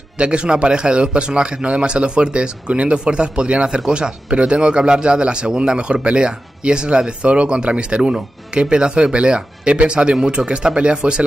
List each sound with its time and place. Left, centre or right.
0.2 s a man's voice: right